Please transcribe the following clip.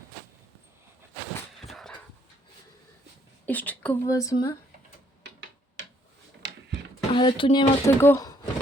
Dobra. Jeszcze go wezmę. Ale tu nie ma tego.